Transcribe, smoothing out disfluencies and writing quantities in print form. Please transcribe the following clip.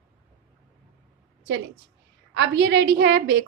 चलें जी, अब ये रेडी है बेक।